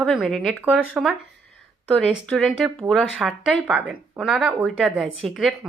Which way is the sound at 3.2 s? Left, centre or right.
Right.